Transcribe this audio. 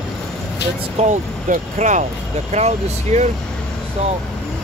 It's called The Crowd. The crowd is here, so.